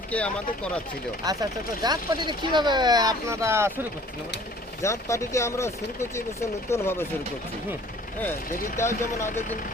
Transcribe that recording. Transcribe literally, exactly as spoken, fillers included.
আমাদের করার ছিল। আচ্ছা আচ্ছা, তো জাত পার্টিটা কিভাবে আপনারা শুরু করছেন বলুন? জাত পার্টিতে আমরা শুরু করছি এবছর নতুনভাবে শুরু করছি। হ্যাঁ, দেবীটাও যেমন আগের দিন।